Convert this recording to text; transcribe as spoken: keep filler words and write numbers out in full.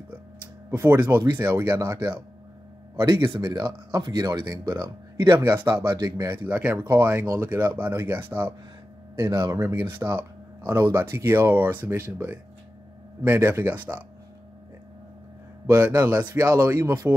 But before this most recent L where he got knocked out. Or did he get submitted? I, I'm forgetting all these things, but um, he definitely got stopped by Jake Matthews. I can't recall. I ain't gonna look it up, but I know he got stopped. And um, I remember getting stopped. I don't know if it was by T K O or submission, but man definitely got stopped. But nonetheless, Fialho, even before